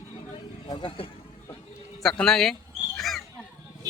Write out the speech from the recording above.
चकना घे.